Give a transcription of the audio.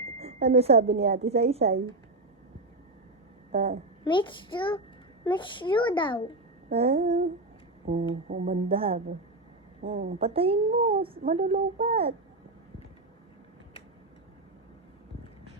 Ano sabi ni Ate Saysay? Ah, Miss you, miss you daw. Ah, oh, umandar. Patayin mo, malulupat.